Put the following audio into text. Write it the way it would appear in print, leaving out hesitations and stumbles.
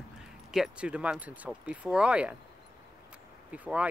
get to the mountaintop before I am. Before I